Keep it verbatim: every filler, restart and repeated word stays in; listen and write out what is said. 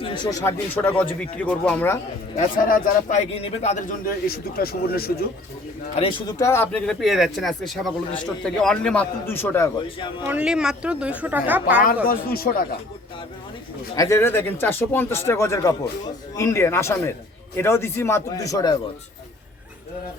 তিনশো সাড়ে তিনশো টাকা গজ বিক্রি করবো আমরা। এছাড়া যারা পাইকারি নেবে তাদের জন্য এই সুযোগটা সুবর্ণ সুযোগ। আর এই সুযোগটা আপনি এটা পেয়ে যাচ্ছেন আজকে সেবা ক্লথ স্টোর থেকে অনলি মাত্র দুইশো টাকা গজ। অনলি মাত্র দুইশো টাকা পার পার গজ দুইশো টাকা। আর এটা দেখেন চারশো পঞ্চাশ টাকা গজের কাপড়, ইন্ডিয়ান আসামের, এটাও দিচ্ছি মাত্র দুশো টাকা গজ।